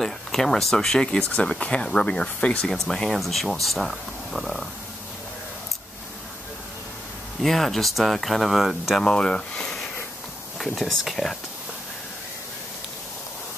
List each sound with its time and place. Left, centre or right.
0.0 s speech: centre; by 2.7 s left
2.7 s speech: centre
7.4 s speech: centre
9.0 s speech: centre